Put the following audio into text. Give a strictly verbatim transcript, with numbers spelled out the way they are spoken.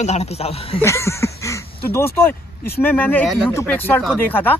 तो दोस्तों इसमें मैंने एक यूट्यूब पे एक सर को देखा था।